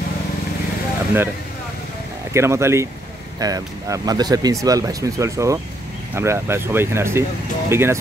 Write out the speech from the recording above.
আপনার কেরামত আলী মাদ্রাসার principal, vice principal সহ আমরা সবাই এখানে আসছি। বিজ্ঞান।